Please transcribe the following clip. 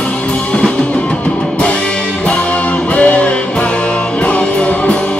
Way down, way down yonder.